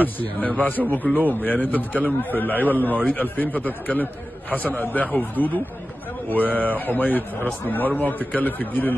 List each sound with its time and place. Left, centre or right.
0.0 s a man's voice: left
6.9 s a man's voice: left